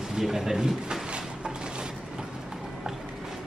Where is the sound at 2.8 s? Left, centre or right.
Centre.